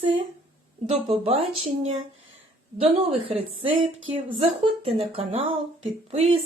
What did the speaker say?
Все, до побачення, до нових рецептів. Заходьте на канал, підписуйтесь.